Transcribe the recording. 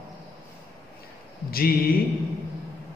G.